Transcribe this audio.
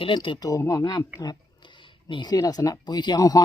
จริญเติบโตงอกงามนะครับ นี่คือลักษณะปุ๋ยที่เฮาห่อ